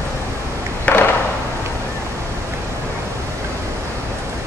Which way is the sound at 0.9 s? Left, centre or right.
Left.